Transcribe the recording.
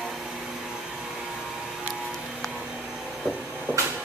(no speech)